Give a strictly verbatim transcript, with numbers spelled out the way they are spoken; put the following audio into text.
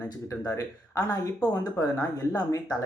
நினச்சிக்கிட்டு இருந்தாரு. ஆனால் இப்போ வந்து பார்த்தீங்கன்னா எல்லாமே தலை.